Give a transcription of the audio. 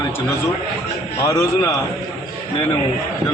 ఇచ్చిన రోజు. ఆ రోజున నేను.